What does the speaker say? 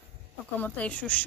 هكا ما طيشوش.